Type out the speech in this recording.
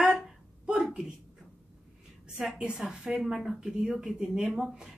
Por Cristo. O sea, esa fe, hermanos queridos, que tenemos.